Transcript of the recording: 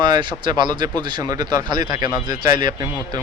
সবচেয়ে ভালো যে পজিশন ওইটা তো আর খালি থাকে না যে চাইলে আপনি মুহূর্তের।